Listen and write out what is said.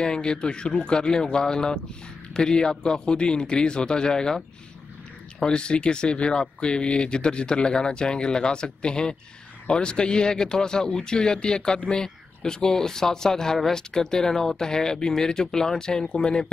आएंगे तो शुरू कर लें उगाना, फिर ये आपका खुद ही इंक्रीज़ होता जाएगा। और इस तरीके से फिर आपके ये जिधर जिधर लगाना चाहेंगे लगा सकते हैं। और इसका ये है कि थोड़ा सा ऊंची हो जाती है कद में, तो इसको साथ साथ हार्वेस्ट करते रहना होता है। अभी मेरे जो प्लांट्स हैं इनको मैंने।